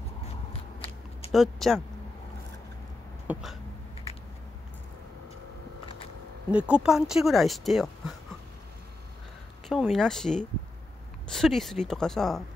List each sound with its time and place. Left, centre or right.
0.5 s biting: left
1.3 s speech: centre
3.3 s a sound: centre
6.5 s speech: centre
9.7 s speech: centre